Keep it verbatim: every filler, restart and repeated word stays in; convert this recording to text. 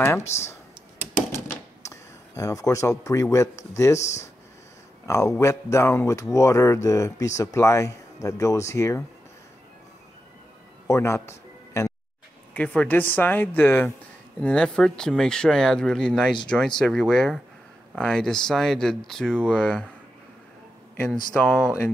Clamps. Uh, of course, I'll pre-wet this. I'll wet down with water the piece of ply that goes here, or not. And okay, for this side, uh, in an effort to make sure I had really nice joints everywhere, I decided to uh, install in